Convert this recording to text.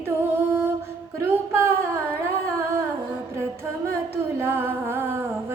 तो कृपाळा प्रथम तुला.